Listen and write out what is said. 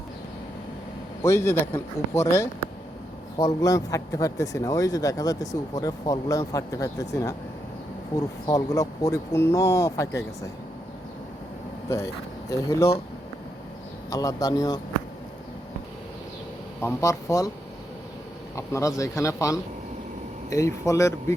ওই যে দেখেন উপরে ফলগুলো আমি ফাটতে পারতেছি না, ওই যে দেখা যাইতেছে উপরে ফলগুলো আমি ফাটতে পারতেছি না, পুরো ফলগুলো পরিপূর্ণ ফাঁকে গেছে। তাই এই হলো আল্লাহ দানীয় বাম্পার ফল। আপনারা যেখানে পান এই ফলের।